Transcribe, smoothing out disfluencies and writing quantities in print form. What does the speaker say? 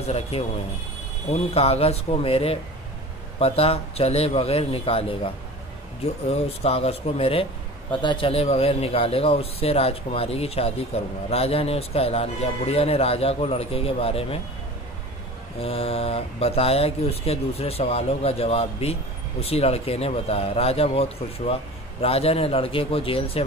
रखे हुए हैं, उन कागज़ को मेरे पता चले बगैर निकालेगा। जो उस कागज़ को मेरे पता चले बगैर निकालेगा, उससे राजकुमारी की शादी करूँगा। राजा ने उसका ऐलान किया। बुढ़िया ने राजा को लड़के के बारे में बताया कि उसके दूसरे सवालों का जवाब भी उसी लड़के ने बताया। राजा बहुत खुश हुआ। राजा ने लड़के को जेल से।